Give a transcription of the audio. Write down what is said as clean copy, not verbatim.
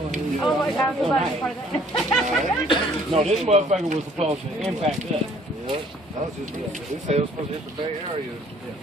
Oh my God, I'm so glad I'm part of that. No, this motherfucker was supposed to impact us. Yeah, that was just, they said it was supposed to hit the Bay Area.